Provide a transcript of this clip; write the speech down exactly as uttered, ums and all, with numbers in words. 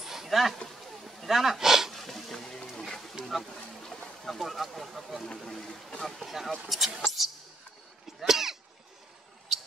Isa. Isa na. Up. Up, up, up, up. Up, isa, up. Isa.